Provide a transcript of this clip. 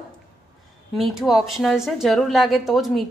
મીઠું ઓપ્શનલ છે, જરૂર લાગે તો જ મીઠું.